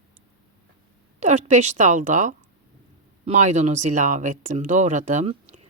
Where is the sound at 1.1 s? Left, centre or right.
Right.